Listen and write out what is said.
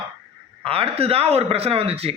அடுத்து தான் ஒரு பிரச்சனை வந்துச்சு.